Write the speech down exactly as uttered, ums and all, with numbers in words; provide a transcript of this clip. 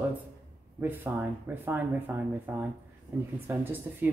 Of refine, refine, refine, refine, and you can spend just a few